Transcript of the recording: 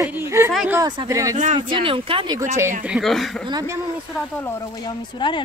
Sai cosa però, La descrizione è un cane egocentrico. Non abbiamo misurato loro, vogliamo misurare.